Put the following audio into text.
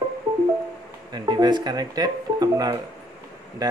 Device connected. আপনার।